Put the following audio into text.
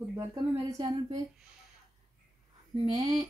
Welcome है मेरे channel पे। मैं।